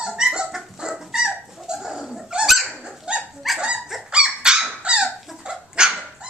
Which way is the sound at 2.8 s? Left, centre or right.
Right.